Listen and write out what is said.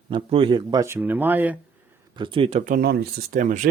Напруги, як бачимо, немає. Працюють автономні системи.